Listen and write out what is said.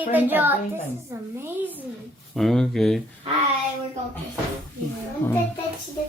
Tita Jo, this is amazing. Okay. Hi, we're going to sleep. Want to touch the